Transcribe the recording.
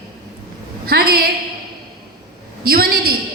ಹಾಗೆಯೇ ಯುವನಿಧಿ.